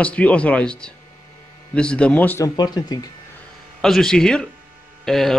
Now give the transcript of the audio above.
Must be authorized. This is the most important thing. As you see here,